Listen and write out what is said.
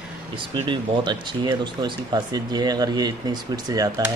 Speed भी बहुत अच्छी है दोस्तों। इसकी खासियत ये है, अगर ये इतनी स्पीड से जाता है।